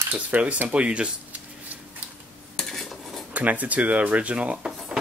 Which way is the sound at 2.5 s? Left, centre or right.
Centre.